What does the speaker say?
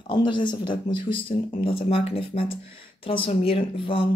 Anders is of dat ik moet hoesten, omdat het te maken heeft met transformeren van.